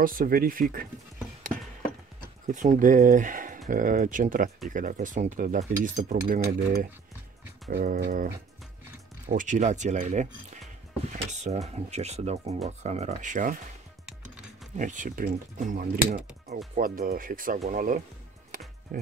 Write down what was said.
Să verific cât sunt de centrate, adică dacă există probleme de oscilație la ele. Hai să încerc să dau cumva camera așa. Deci se prind în mandrină, au coadă hexagonală.